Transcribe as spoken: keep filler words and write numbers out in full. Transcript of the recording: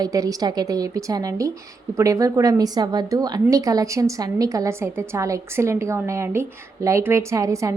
అయితే రీస్టాక్ అయితే చేయించానండి. ఇప్పుడు ఎవరు కూడా మిస్ అవ్వద్దు. అన్ని కలెక్షన్స్, అన్ని కలర్స్ అయితే చాలా ఎక్సలెంట్గా ఉన్నాయండి. లైట్ వెయిట్ శారీస్ అండి.